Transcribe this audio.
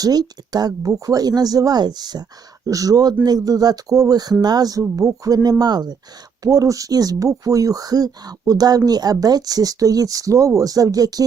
Так буква і називається. Жодних додаткових назв букви не мали. Поруч із буквою «Х» у давній абетці стоїть слово, завдяки